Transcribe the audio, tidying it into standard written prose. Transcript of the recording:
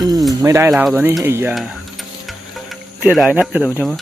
ไม่ได้แล้วตัวนี้ไอ้ยา เสียดายนัดครับท่านผู้ชม